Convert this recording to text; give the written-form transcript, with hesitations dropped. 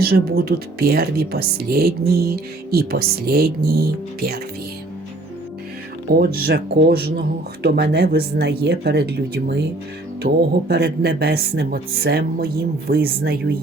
Же будут перві последние и последние перві. Отже, кожного, хто мене визнає перед людьми, того перед Небесним Отцем моїм визнаю.